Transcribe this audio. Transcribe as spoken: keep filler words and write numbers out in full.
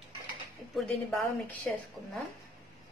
ఇప్పుడు దీన్ని బాగా మిక్స్ చేసుకుందాం.